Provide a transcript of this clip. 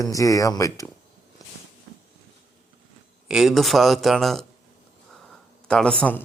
ചെയ്യാൻ പറ്റും. ഏത് ഭാഗത്താണ് തടസ്സം?